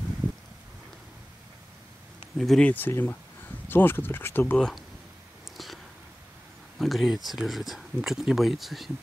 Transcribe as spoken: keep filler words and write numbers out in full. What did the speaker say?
Греется, видимо. Солнышко только что было. Греется, лежит. Ну, что-то не боится всем.